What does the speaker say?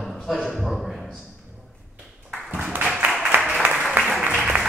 Pleasure Programs.